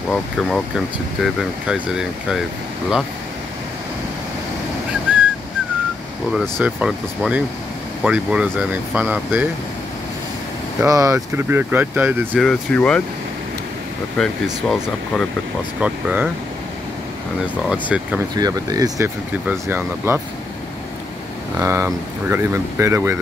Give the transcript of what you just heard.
Welcome, welcome to Durban KZN Cave Bluff. A little bit of surf on it this morning. Bodyboarders having fun out there. It's going to be a great day, the 031. Apparently swells up quite a bit by Scottburgh. And there's the odd set coming through here, but there is definitely busy on the bluff. We've got even better weather.